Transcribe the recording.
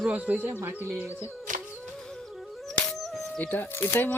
রস রয়েছে, মাটি লেগে গেছে। এটাই।